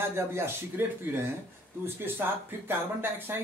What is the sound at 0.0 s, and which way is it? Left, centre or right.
Speech, right.